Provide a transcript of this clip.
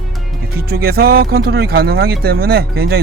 이렇게 뒤쪽에서 컨트롤이 가능하기 때문에 굉장히